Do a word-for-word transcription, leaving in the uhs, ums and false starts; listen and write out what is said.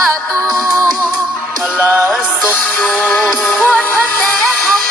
ตู ลาสุขอยู่ ควรพระแสของ